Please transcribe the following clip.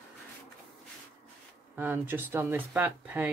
And just on this back page.